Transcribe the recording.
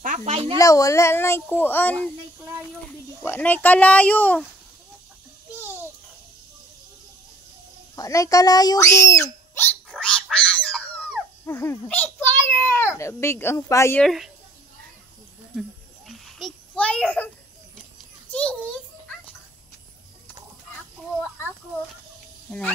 Papay na. La, wala na'y kuan. Wa na'y kalayo. Wa na'y kalayo, bi. Big fire! Big ang fire. Big fire! Cheese! Ako. Ano?